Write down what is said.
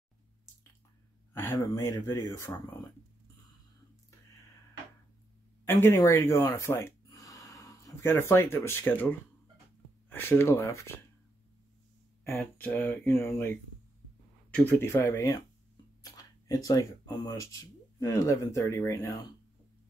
I haven't made a video for a moment. I'm getting ready to go on a flight. I've got a flight that was scheduled. I should have left at, like 2:55 a.m. It's like almost 11:30 right now.